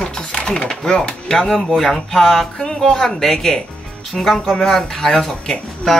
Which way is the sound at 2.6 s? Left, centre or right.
Centre.